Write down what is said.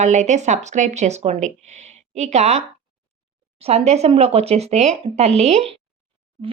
వాళ్ళైతే సబ్స్క్రైబ్ చేసుకోండి. ఇక సందేశంలోకి వచ్చేస్తే తల్లి.